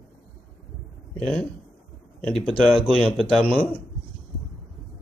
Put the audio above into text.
Ya, Yang di-Pertuan Agong yang pertama.